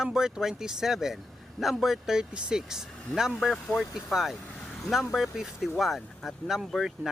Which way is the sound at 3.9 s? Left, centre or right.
Centre.